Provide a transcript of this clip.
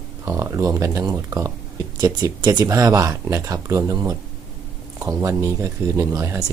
ก็รวมกันทั้งหมดก็ 70 75 บาทนะครับ รวมทั้งหมดของวันนี้ก็คือ